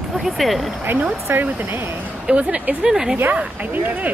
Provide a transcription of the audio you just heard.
What is it? I know it started with an A. It wasn't, isn't it an arepa? Yeah, I think it